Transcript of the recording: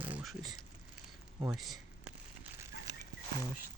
О, щось. Ось. Бачите.